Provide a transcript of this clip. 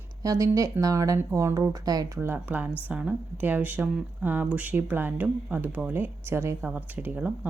അതിന്റെ നാടൻ on rooted ആയിട്ടുള്ള പ്ലാന്റ്സാണ്. അത്യാവശ്യം ബുഷി പ്ലാന്റും അതുപോലെ ചെറിയ കവർ ചെടികളും.